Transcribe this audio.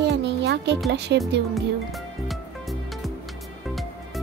याने या केकला शेप देऊन घेऊ.